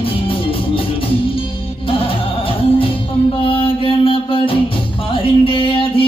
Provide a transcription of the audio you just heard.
Pamba Ganapathi പാരിന്റെ.